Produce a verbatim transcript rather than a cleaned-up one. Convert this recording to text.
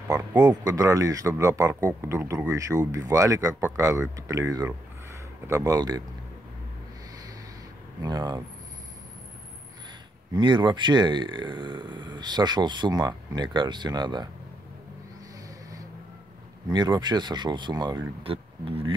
Парковку дрались, чтобы за парковку друг друга еще убивали, как показывают по телевизору. Это обалдеть. Мир вообще сошел с ума, мне кажется, иногда. Мир вообще сошел с ума.